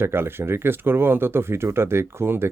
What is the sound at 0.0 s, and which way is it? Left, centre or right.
Speech, right.